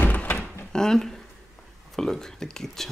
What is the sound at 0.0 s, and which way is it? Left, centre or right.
Door, left.